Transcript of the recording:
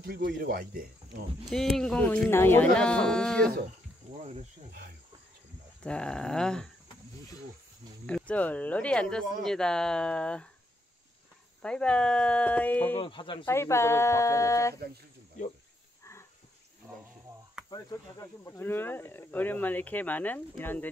들고 이리 와야 돼. 주인공은 나야 나. 뒤에서. 자, 쫄놀이 앉았습니다. 바이바이. 바이바이. 화장실 좀 봐. 오늘 오랜만에 이렇게 많은 인원들이.